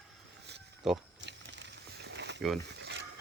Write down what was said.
Ito. Yun.